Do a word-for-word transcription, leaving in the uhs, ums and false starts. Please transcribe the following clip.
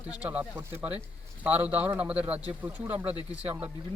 প্রতিষ্ঠা লাভ করতে পারে। তার উদাহরণ আমাদের রাজ্যে প্রচুর আমরা দেখেছি। আমরা বিভিন্ন।